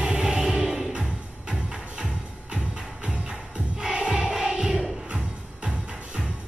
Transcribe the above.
Hey, hey, hey, you.